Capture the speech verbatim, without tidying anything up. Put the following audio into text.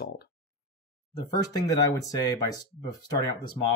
The first thing that I would say by starting out with this model